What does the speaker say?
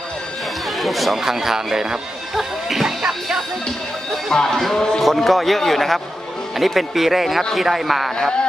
สองข้างทางเลยนะครับ คนก็เยอะอยู่นะครับ อันนี้เป็นปีแรกนะครับที่ได้มานะครับ